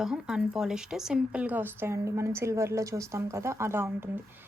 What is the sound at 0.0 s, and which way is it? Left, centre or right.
Speech, centre.